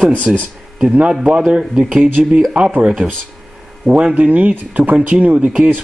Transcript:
Instances did not bother the KGB operatives. When the need to continue the case